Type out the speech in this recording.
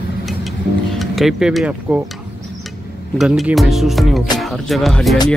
कहीं पे भी आपको गंदगी महसूस नहीं होगी, हर जगह हरियाली।